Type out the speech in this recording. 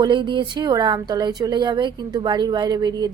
বলেই দিয়েছি ওরা আমতলায় চলে যাবে, কিন্তু বাড়ির বাইরে বেরিয়ে।